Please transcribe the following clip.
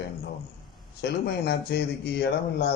வேண்டும். செழுமை நற்செய்திக்கு இடமில்லாத.